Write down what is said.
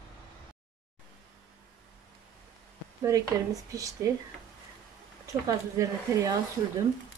Böreklerimiz pişti. Çok az üzerine tereyağı sürdüm.